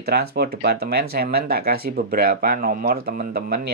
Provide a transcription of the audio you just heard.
Transport Department, saya tak kasih beberapa nomor teman-teman.